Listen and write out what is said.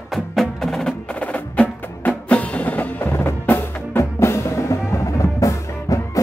(no speech)